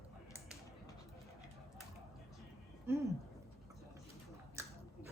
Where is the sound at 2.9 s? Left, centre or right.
Centre.